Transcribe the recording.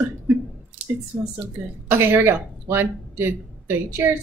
It smells so good. Okay, here we go. 1, 2, 3. Cheers.